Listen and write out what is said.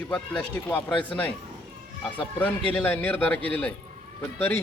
अजिबात प्लॅस्टिक वापरायचं नाही असा प्रण केलेला आहे, निर्धार केलेला आहे, पण तरी.